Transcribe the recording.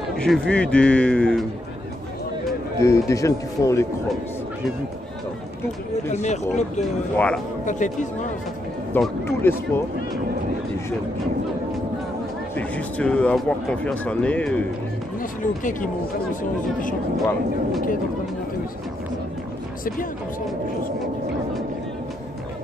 J'ai vu des jeunes qui font les crosses. J'ai vu dans tous les Le meilleur sports. Club Voilà. d'athlétisme, hein, ça. Dans tous les sports, il y a des jeunes qui font. C'est juste avoir confiance en eux. Maintenant, c'est le hockey qui monte, ils ont été champions. Voilà. Le hockey est en train de monter aussi. C'est bien comme ça, le sport.